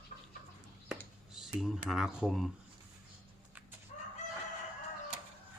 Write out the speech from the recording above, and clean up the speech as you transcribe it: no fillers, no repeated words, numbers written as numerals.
สิงหาคม